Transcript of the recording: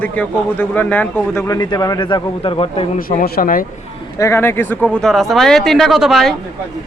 কেউ কবুতরগুলো নেন, কবুতরগুলো নিতে পারবেন রেজা কবুতর ঘর থেকে, কোনো সমস্যা নাই। এখানে কিছু কবুতর আছে ভাই, এই তিনটা কত ভাই?